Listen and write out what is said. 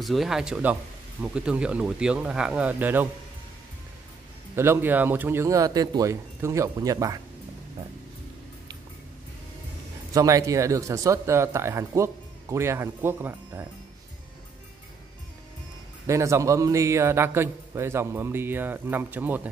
Dưới 2 triệu đồng, một cái thương hiệu nổi tiếng là hãng Denon. Denon thì là một trong những tên tuổi thương hiệu của Nhật Bản. Đấy. Dòng này thì lại được sản xuất tại Hàn Quốc, Korea Hàn Quốc các bạn. Đấy. Đây là dòng âm ly đa kênh với dòng âm ly 5.1 này.